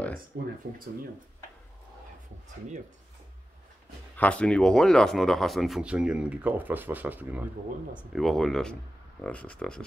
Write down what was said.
Und er funktioniert. Er funktioniert. Hast du ihn überholen lassen oder hast du einen funktionierenden gekauft? Was hast du gemacht? Überholen lassen. Überholen lassen. Das ist.